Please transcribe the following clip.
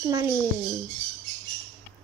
Money.